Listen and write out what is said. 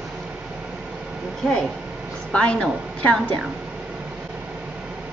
Okay, final countdown.